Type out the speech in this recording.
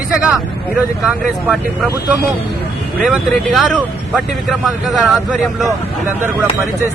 దిశగా ఈరోజు కాంగ్రెస్ పార్టీ ప్రభుత్వము రేవంత్ రెడ్డి గారు, భట్టి విక్రమార్క గారి ఆధ్వర్యంలో వీళ్ళందరూ కూడా పనిచేస్తారు.